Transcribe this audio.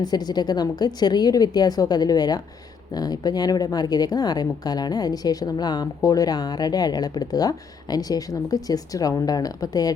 അനുസരിച്ചിട്ടൊക്കെ നമുക്ക് ചെറിയൊരു വ്യത്യാസമൊക്കെ അതിൽ വരാം. ഇപ്പം ഞാനിവിടെ മാർക്ക് ചെയ്തേക്കുന്നത് 6.75 ആണ്. അതിനുശേഷം നമ്മൾ ആം ഹോൾ ഒരു 6.5 അടയാളപ്പെടുത്തുക. അതിനുശേഷം നമുക്ക് ചെസ്റ്റ് റൗണ്ടാണ്. അപ്പോൾ